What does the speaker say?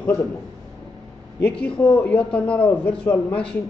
خود ما. یکی خو یادتان نره virtual machine.